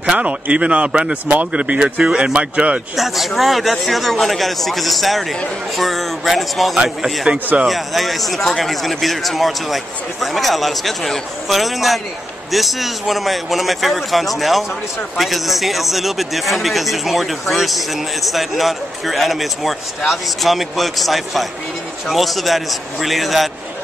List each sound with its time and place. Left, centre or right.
0.1 s speech: right
3.0 s speech: centre